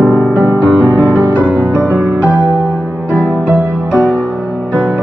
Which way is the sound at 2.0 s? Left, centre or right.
Centre.